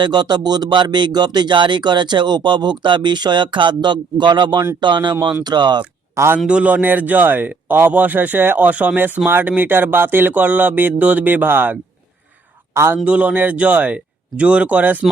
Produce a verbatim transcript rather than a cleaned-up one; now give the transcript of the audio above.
গত বুধবার বিজ্ঞপ্তি জারি করেছে উপভোক্তা বিষয়ক খাদ্য গণবন্টন মন্ত্রক। আন্দোলনের জয়, অবশেষে অসমে স্মার্ট মিটার বাতিল করল বিদ্যুৎ বিভাগ। আন্দোলনের জয়, জোর করে।